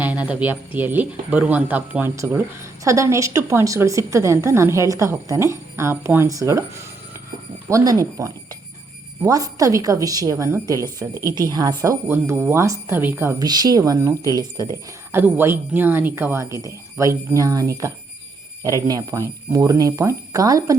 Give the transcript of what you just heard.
ಅಧ್ಯಯನದ ವ್ಯಾಪ್ತಿಯಲ್ಲಿ ಬರುವಂಥ ಪಾಯಿಂಟ್ಸ್ಗಳು. ಸಾಧಾರಣ ಎಷ್ಟು ಪಾಯಿಂಟ್ಸ್ಗಳು ಸಿಗ್ತದೆ ಅಂತ ನಾನು ಹೇಳ್ತಾ ಹೋಗ್ತೇನೆ. ಆ ಪಾಯಿಂಟ್ಸ್ಗಳು, ಒಂದನೇ ಪಾಯಿಂಟ್, ವಾಸ್ತವಿಕ ವಿಷಯವನ್ನು ತಿಳಿಸ್ತದೆ. ಇತಿಹಾಸವು ಒಂದು ವಾಸ್ತವಿಕ ವಿಷಯವನ್ನು ತಿಳಿಸ್ತದೆ. ಅದು ವೈಜ್ಞಾನಿಕವಾಗಿದೆ, ವೈಜ್ಞಾನಿಕ ಎರಡನೇ ಪಾಯಿಂಟ್. ಮೂರನೇ ಪಾಯಿಂಟ್, ಕಾಲ್ಪನಿಕ.